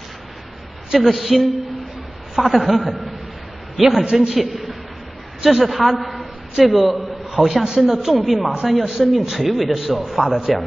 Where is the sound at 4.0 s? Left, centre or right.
Right.